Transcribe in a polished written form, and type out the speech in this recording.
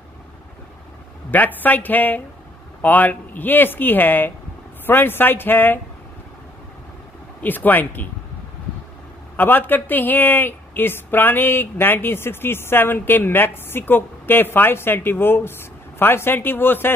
Back side है और ये इसकी है फ्रंट साइड है इस कॉइन की। अब बात करते हैं इस पुराने 1967 के मैक्सिको के 5 सेंटिवोस है।